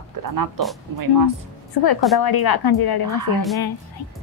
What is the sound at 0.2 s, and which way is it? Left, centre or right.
Speech, right.